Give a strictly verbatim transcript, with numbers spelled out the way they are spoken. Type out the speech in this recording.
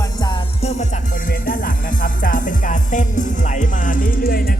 จะเริ่มมาจากบริเวณด้านหลังนะครับ จะเป็นการเต้นไหลมาเรื่อยๆนะ